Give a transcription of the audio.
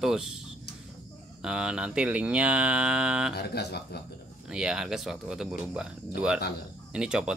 Nanti linknya harga sewaktu-waktu. Ya, harga sewaktu-waktu berubah. Dua ini copot.